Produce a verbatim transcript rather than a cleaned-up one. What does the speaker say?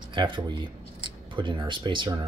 After we put in our spacer and our